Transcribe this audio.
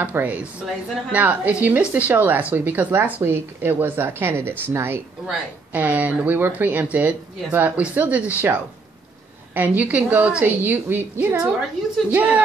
Praise. Blazing High Now, if you missed the show last week, because last week it was candidates night. Right. And we were preempted, Yes, but we still did the show. And you can go to you know, our YouTube channel.